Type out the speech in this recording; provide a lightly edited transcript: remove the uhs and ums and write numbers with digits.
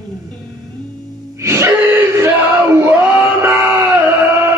She's a woman.